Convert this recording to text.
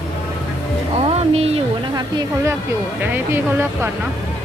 อ๋อ มีอยู่นะคะ พี่เขาเลือกอยู่ เดี๋ยวให้พี่เขาเลือกก่อนเนาะ